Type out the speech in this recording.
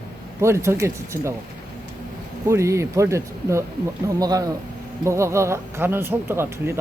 벌이 적게 지친다고. 꿀이 벌대 넘어가는 속도가 틀리다.